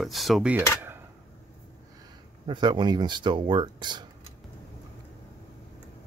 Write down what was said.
But so be it. I wonder if that one even still works.